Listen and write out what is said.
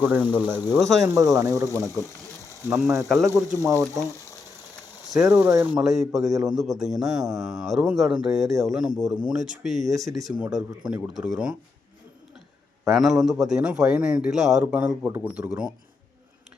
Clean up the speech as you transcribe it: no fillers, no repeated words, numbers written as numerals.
இருந்துள்ள விவசாய நண்பர்கள் அனைவருக்கும் வணக்கம். நம்ம கள்ளக்குறிச்சி மாவட்டம் சேர்வராயன் மலை பகுதியில் வந்து பார்த்திங்கன்னா அருவங்காடுன்ற ஏரியாவில் நம்ம ஒரு 3 HP ACDC motor fit பண்ணி கொடுத்துருக்குறோம். பேனல் வந்து பார்த்திங்கன்னா 590ல் 6 பேனல் போட்டு கொடுத்துருக்குறோம்.